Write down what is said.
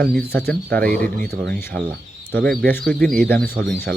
নিতে চাচ্ছেন তারা এই রেটে নিতে পারবেন ইনশাল্লাহ। তবে বেশ কয়েকদিন এই দামে চলবে ইনশাল্লাহ।